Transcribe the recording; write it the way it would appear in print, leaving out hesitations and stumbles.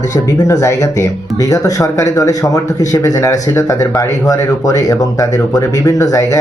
দেশের বিভিন্ন জায়গাতে বিগত সরকারি দলের সমর্থক হিসেবে যারা ছিল তাদের বাড়ি ঘরের উপরে এবং তাদের উপরে বিভিন্ন জায়গায়।